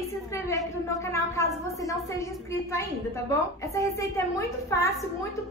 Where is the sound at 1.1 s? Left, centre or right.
Centre.